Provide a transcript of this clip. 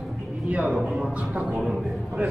ビリヤードほんま肩こるんで、とりあえず。